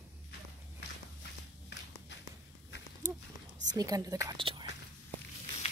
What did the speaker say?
Sneak under the garage door.